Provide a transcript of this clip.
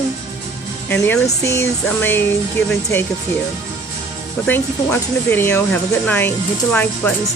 And the other seeds, I may give and take a few. Well, thank you for watching the video. Have a good night. Hit the like button.